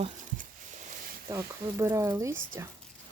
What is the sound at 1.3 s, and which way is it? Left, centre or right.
Speech, centre.